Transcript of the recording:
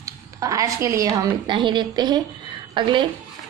तो आज के लिए हम इतना ही देखते हैं। अगले।